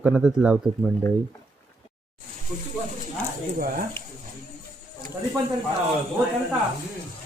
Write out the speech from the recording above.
कोकणातच लावतात मंडळी. तरी पण चालता हो, चालता.